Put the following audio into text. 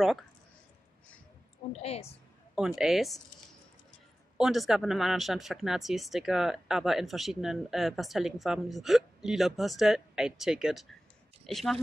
Rock. Und Ace. Und Ace. Und es gab an einem anderen Stand Fuck Nazi-Sticker, aber in verschiedenen pastelligen Farben. Ich so, lila Pastell, I take it. Ich mach